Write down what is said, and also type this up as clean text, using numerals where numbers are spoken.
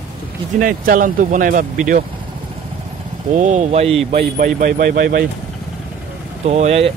କିଛି ନାଇଁ, ଚାଲନ୍ତୁ ବନାଇବା ଭିଡ଼ିଓ। ଓ ଭାଇ, ଭାଇ, ଭାଇ। ତ।